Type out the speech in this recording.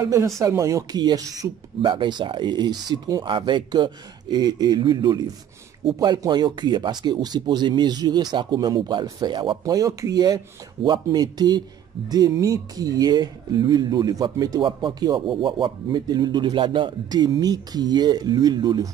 Bezwen sèlman yon kiyè soup bagay sa, sitwon avèk lwil doliv. Ou pral pran yon kiyè, paske ou sipoze mezire sa ke ou menm ou pral fè a. W ap pran yon kiyè, w ap mete demi kiyè lwil doliv. W ap mete, w ap pran kiyè, w ap mete lwil doliv ladan, demi kiyè lwil doliv.